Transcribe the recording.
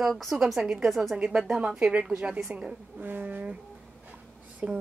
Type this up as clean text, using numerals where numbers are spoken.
સુગમ સંગીત, ગઝલ સંગીત, બધામાં ફેવરેટ ગુજરાતી સિંગર?